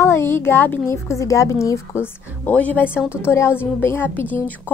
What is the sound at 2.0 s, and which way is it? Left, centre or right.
Speech, left.